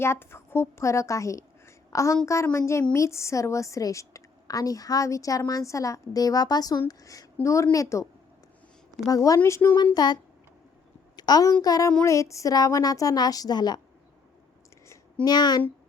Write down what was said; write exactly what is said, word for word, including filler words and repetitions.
यात खूप फरक आहे. अहंकार म्हणजे मीच सर्वश्रेष्ठ आणि हा विचार माणसाला देवापासून दूर नेतो. भगवान विष्णू म्हणतात, अहंकारामुळेच रावणाचा नाश झाला. ज्ञान.